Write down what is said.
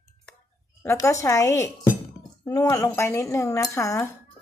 แล้วก็ใช้ นวดลงไปนิดนึงนะคะ